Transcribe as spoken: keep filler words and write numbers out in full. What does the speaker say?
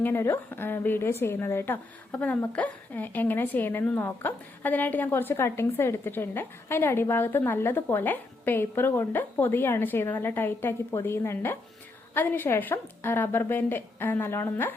ഇങ്ങനൊരു വീഡിയോ ചെയ്യുന്നത് കേട്ടോ. അപ്പോൾ നമുക്ക് എങ്ങനെ ചെയ്യണമെന്ന് നോക്കാം. അതിനായിട്ട് ഞാൻ കുറച്ച് കട്ടിങ്സ് എടുത്തിട്ടുണ്ട്. അതിന്റെ അടിഭാഗത്ത് നല്ലതുപോലെ പേപ്പർ കൊണ്ട് പൊതിയാണ് ചെയ്യുന്നത്. നല്ല ടൈറ്റാക്കി പൊതിയുന്നുണ്ട്. അതിനുശേഷം റബ്ബർ ബാൻഡ് നല്ലോണം ഒന്ന്